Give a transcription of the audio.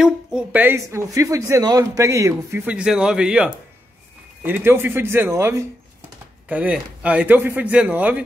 O PES, o FIFA 19, pega aí, o FIFA 19 aí, ó. Ele tem o FIFA 19. Cadê? Ah, ele tem o FIFA 19.